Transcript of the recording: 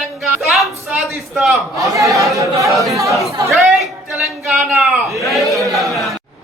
తెలంగాణ సాధిస్తాం. జై తెలంగాణ.